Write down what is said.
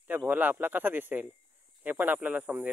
त्या भोला आपला कसा दिसेल हे पण आपल्याला समजेल.